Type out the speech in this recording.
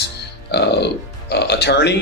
Attorney.